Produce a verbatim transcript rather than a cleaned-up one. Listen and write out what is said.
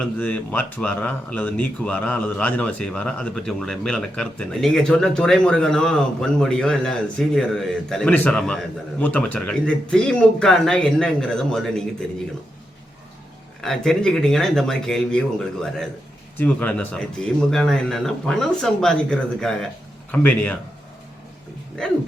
வந்து மாற்றுவாரா அல்லது நீக்குவாரா அல்லது ராஜினாமா செய்வாரா? அதை பற்றி உங்களுடைய மேலான கருத்து என்ன? நீங்க சொன்ன துரைமுருகனும் பொன்முடியும் எல்லாம் சீனியர் தலைவர். மினிஸ்டர், ஆமா, மூத்த அமைச்சர்கள். இந்த திமுகன்னா என்னங்கிறத முதல்ல நீங்க தெரிஞ்சுக்கணும். அஹ் தெரிஞ்சுக்கிட்டீங்கன்னா இந்த மாதிரி கேள்வியே உங்களுக்கு வராது. திமுக என்ன சார்? திமுகனா என்னன்னா பணம் சம்பாதிக்கிறதுக்காக. கம்பெனியா? தென்.